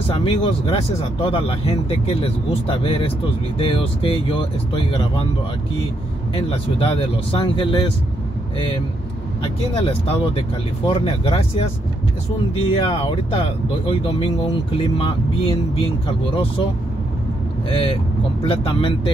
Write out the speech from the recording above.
Amigos, gracias a toda la gente que les gusta ver estos videos que yo estoy grabando aquí en la ciudad de Los Ángeles, aquí en el estado de California. Gracias. Es un día, ahorita, hoy domingo, un clima bien, bien caluroso, completamente.